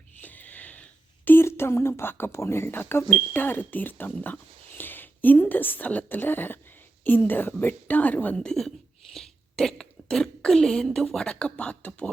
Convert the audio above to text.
தீர்த்தம்னு பார்க்க போனேன்னாக்கா வெட்டாறு தீர்த்தம் தான். இந்த ஸ்தலத்தில் இந்த வெட்டாறு வந்து தெற்குலேருந்து வடக்க பார்த்து.